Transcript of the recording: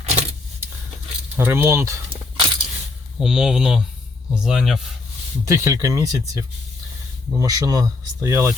Ремонт умовно зайняв декілька місяців, бо машина стояла.